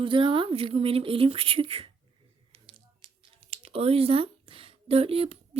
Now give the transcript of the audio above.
Durduramam çünkü benim elim küçük. O yüzden dörtlü yapıp.